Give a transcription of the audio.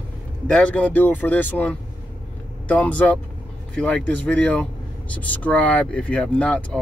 That's gonna do it for this one. Thumbs up if you like this video. Subscribe if you have not.